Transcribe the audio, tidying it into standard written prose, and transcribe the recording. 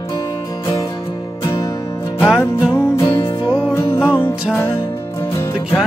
I've known you for a long time, the kind.